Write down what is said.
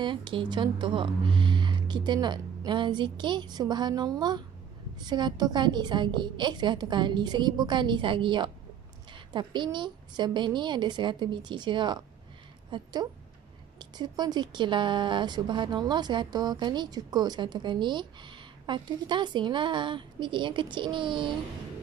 Okey, contoh kita nak zikir subhanallah 100 kali sehari. 100 kali, 1000 kali sehari yok. Tapi ni sebeh ni ada 100 biji je yok. Lepas tu kita pun zikirlah subhanallah 100 kali, cukup 100 kali. Lepas tu kita asing lah biji yang kecil ni.